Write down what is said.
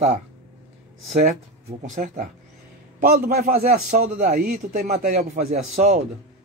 Certo? Vou consertar. Paulo, tu vai fazer a solda daí? Tu tem material para fazer a solda?